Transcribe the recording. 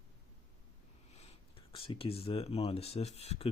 48'de maalesef.